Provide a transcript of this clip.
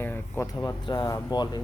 কথাবার্তা বলে।